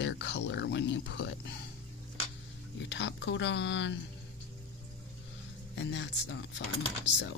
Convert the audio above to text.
Their color when you put your top coat on, and that's not fun. So.